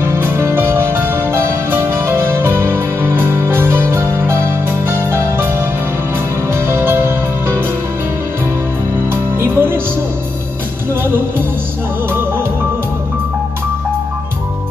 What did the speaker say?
Y por eso no hago caso.